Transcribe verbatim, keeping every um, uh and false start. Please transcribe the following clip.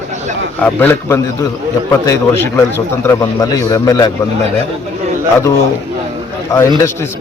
ಆ ಬೆಳಕು ಬಂದಿದ್ದು ಎಪ್ಪತ್ತೈದು ವರ್ಷಗಳಲ್ಲಿ ಸ್ವತಂತ್ರ ಬಂದ ಮೇಲೆ, ಇವ್ರು M L A ಆಗಿ ಬಂದ ಮೇಲೆ ಅದು ಆ ಇಂಡಸ್ಟ್ರೀಸ್.